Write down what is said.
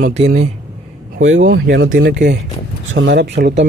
No tiene juego, ya no tiene que sonar absolutamente.